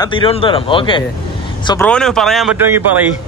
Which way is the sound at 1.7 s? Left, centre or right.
Centre.